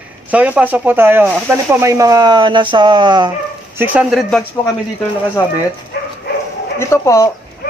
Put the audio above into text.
So yung pasok po tayo. Actually po may mga nasa 600 bags po kami dito na nakasabit. Ito po,